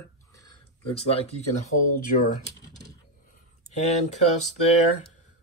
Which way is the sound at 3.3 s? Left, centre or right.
Left.